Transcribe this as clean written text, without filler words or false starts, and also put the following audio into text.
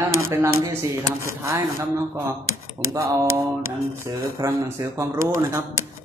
เป็นลำที่สี่ลำสุดท้ายนะครับเนาะก็ผมก็เอาหนังสือคลังหนังสือความรู้นะครับ